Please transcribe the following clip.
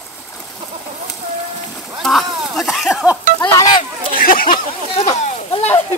Ah! Ang lalim! Ang lalim!